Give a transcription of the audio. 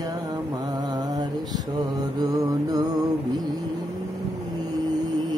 আমার শরণ।